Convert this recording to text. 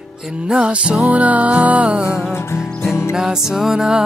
इन्ना सोना, इन्ना सोना।